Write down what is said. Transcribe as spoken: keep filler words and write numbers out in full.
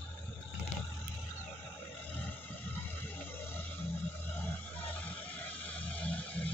(no speech)